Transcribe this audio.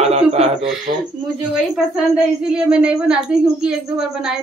आता है दोस्तों। मुझे वही पसंद है, इसीलिए मैं नहीं बनाती, क्योंकि एक दो बार बनाई।